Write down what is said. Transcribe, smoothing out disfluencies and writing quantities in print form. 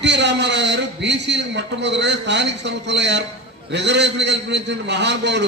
NT Ramarao గారు బీసీలకు మొట్టమొదటిగా స్థానిక సంస్థల రిజర్వేషన్ కల్పించిన మహానుభావుడు.